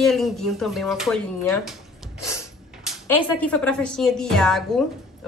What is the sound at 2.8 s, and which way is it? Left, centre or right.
A woman's voice, centre.